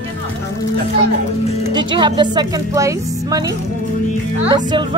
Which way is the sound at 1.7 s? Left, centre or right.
Centre.